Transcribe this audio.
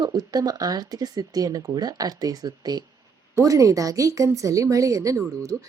ಉತ್ತಮ ಆರ್ಥಿಕ ಸ್ಥಿತಿಯನ್ನು ಕೂಡ ಅರ್ಥೈಸುತ್ತೆ. ಮೂರನೆಯದಾಗಿ ಕನಸಲ್ಲಿ ಮಳೆಯನ್ನು ನೋಡುವುದು.